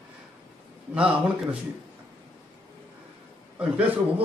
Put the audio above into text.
நான் அவனுக்கு ரசிகன். அவன் பேசுகிற ஒவ்வொரு